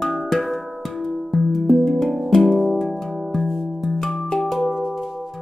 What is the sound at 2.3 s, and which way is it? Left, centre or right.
Music, centre.